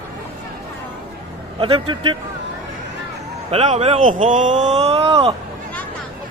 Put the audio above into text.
เอาจิ๊บจิ๊บจิ๊บ ไปแล้วไปแล้ว โอ้โห